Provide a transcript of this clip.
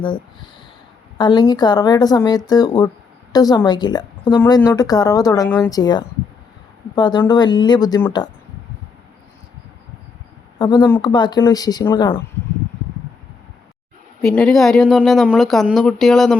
അല്ലെങ്കിൽ കറവയുടെ സമയത്ത് ഒട്ടും സമ്മതിക്കില്ല. അപ്പോൾ നമ്മൾ ഇന്നോട്ട് കറവ തുടങ്ങുകയും ചെയ്യുക. അപ്പോൾ അതുകൊണ്ട് വലിയ ബുദ്ധിമുട്ടാണ്. അപ്പോൾ നമുക്ക് ബാക്കിയുള്ള വിശേഷങ്ങൾ കാണാം. പിന്നൊരു കാര്യമെന്ന് പറഞ്ഞാൽ നമ്മൾ കന്നുകുട്ടികളെ.